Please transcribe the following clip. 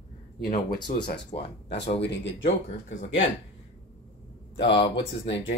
You know, with Suicide Squad. That's why we didn't get Joker, because again, what's his name?